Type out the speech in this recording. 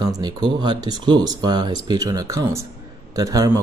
Nico had disclosed via his Patreon accounts that Harry.